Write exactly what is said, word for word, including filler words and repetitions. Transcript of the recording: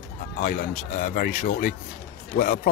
Island uh, very shortly. Well,